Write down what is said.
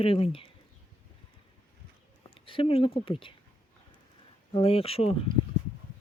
Гривень. Все можна купити. Але якщо